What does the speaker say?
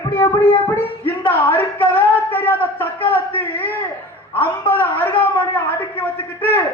எப்படி எப்படி எப்படி? இந்த அறுக்கவே தெரியாத சக்கரத்தி 50 அருகாமணியை அடுக்கி வச்சுக்கிட்டு.